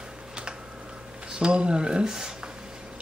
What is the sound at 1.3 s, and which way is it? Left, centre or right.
Speech, right.